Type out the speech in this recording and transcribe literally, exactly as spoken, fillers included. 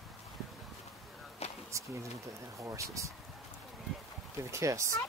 Skiing with the horses. Give a kiss.